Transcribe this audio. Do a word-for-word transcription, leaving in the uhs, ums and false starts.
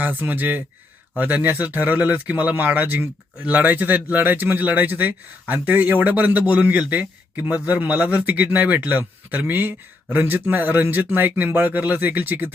खास म्हणजे अ, त्यांनी असं ठरवलेलंच की मला माढा जिंक लढायचीच आहे, लढायची म्हणजे लढायचीच आहे. आणि ते एवढ्यापर्यंत बोलून गेलते की मग जर मला जर तिकीट नाही भेटलं तर मी रणजित ना रणजित नाईक निंबाळकरला देखील तिकीट.